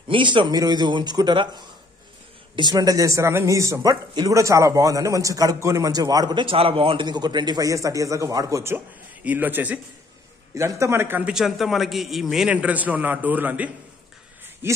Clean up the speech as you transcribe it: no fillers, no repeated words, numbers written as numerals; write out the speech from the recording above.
మీ ఇష్టం, మీరు ఇది ఉంచుకుంటారా డిస్మెంటల్ చేస్తారా అనేది మీ ఇష్టం. బట్ ఇల్లు కూడా చాలా బాగుందండి, మంచిగా కడుక్కొని మంచిగా వాడుకుంటే చాలా బాగుంటుంది. ఇంకొక 25 years 30 years దాకా వాడుకోవచ్చు ఈ ఇల్లు వచ్చేసి. ఇదంతా మనకి కనిపించేంత మనకి ఈ మెయిన్ ఎంట్రన్స్ లో ఉన్న డోర్లు అండి. ఈ